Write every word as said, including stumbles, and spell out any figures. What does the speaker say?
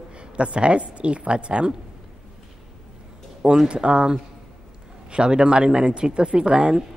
Das heißt, ich fahre jetzt heim und ähm, schaue wieder mal in meinen Twitter-Feed rein.